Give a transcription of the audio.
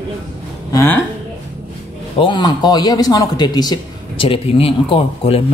Hah? Oh, mengko ya wis ngono gede disit. Jere bingung engko golek.